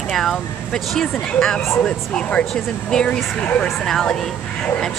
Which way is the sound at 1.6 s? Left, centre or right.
Left.